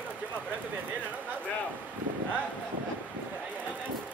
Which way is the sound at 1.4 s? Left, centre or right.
Left.